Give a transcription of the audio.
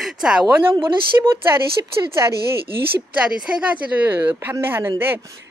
자, 원형분은 15짜리, 17짜리, 20짜리 세 가지를 판매하는데.